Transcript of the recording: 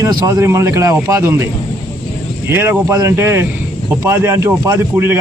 సోదరి మనలు ఇక్కడ ఉపాధి ఉంది. ఏ రక ఉపాధి అంటే ఉపాధి కూలీలు.